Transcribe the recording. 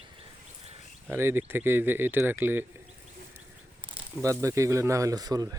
আর এই দিক থেকে এই যে এটা রাখলে বাদ বাকি এগুলো না হলেও চলবে।